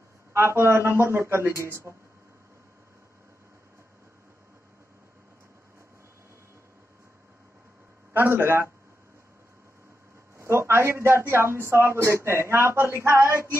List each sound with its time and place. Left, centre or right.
0.3 s a man's voice: right
8.1 s a man's voice: right
10.3 s a man's voice: right